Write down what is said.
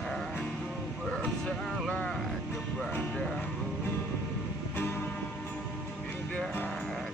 Aku bersalah kepadamu hingga.